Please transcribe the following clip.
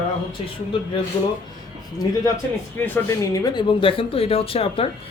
হচ্ছে সুন্দর ড্রেসগুলো নিতে যাচ্ছেন স্ক্রিনশটে নিয়ে নেবেন। এবং দেখেন তো এটা হচ্ছে আপনার